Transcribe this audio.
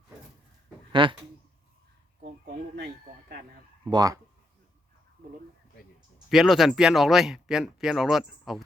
ฮะ กองลูกในกองอากาศนะครับ บ่ บนรถ เปลี่ยนรถสันเปลี่ยนออกเลยเปลี่ยนออกรถเอา